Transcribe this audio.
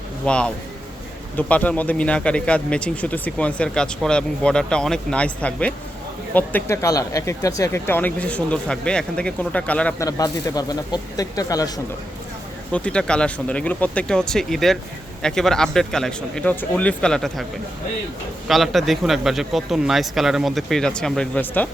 Wow, দোপাটার মধ্যে মিনাকারি কাজ, matching সুতো সিকোয়েন্সের কাজ করা এবং বর্ডারটা অনেক নাইস থাকবে। প্রত্যেকটা কালার এক একটার চেয়ে এক একটা অনেক বেশি সুন্দর থাকবে। এখান থেকে কোনোটা কালার আপনারা বাদ দিতে পারবেন না, প্রত্যেকটা কালার সুন্দর, প্রতিটা কালার সুন্দর। এগুলো প্রত্যেকটা হচ্ছে ঈদের একেবারে আপডেট কালেকশন। এটা হচ্ছে অলিভ কালারটা থাকবে। কালারটা দেখুন একবার যে কত নাইস কালারের মধ্যে পেয়ে যাচ্ছি আমরা এই ড্রেসটা।